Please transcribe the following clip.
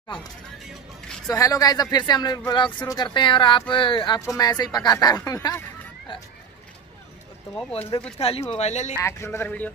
So hello guys, अब फिर से हम लोग ब्लॉग शुरू करते हैं और आपको मैं ऐसे ही पकाता रहूँगा। तुम बोल दो कुछ, खाली मोबाइल ले। Back to another video.